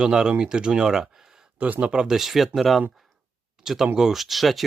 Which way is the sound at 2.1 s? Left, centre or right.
Centre.